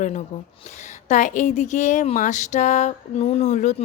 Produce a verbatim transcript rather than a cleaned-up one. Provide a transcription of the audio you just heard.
নেবো। তা এইদিকে মাছটা নুন হলুদ।